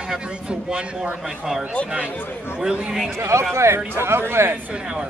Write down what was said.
I have room for one more in my car tonight. We're leaving in about 30 minutes to an hour.